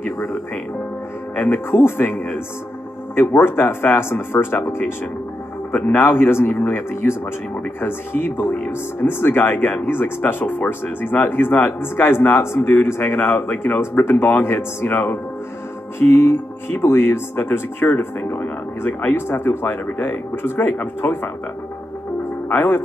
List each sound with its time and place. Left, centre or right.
1.3 s speech: left
6.0 s speech: left